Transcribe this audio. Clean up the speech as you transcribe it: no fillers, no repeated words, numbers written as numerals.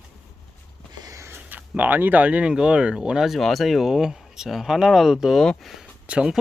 많이 달리는 걸 원하지 마세요. 자, 하나라도 더 정품.